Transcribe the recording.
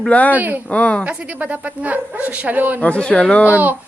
Vlog. Eh, Oh. Kasi di ba dapat nga sosyalon? Oh, sosyalon. Oh.